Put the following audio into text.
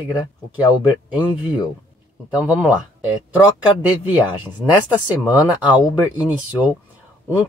O que a Uber enviou. Então vamos lá. Troca de viagens. Nesta semana a Uber iniciou um